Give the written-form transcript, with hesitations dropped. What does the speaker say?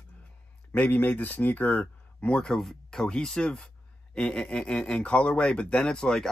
maybe made the sneaker more cohesive in colorway. But then it's like,